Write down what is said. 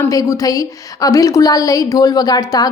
ભેગું થઈ અબીલ ગુલાલ લઈ ઢોલ વગાડતા.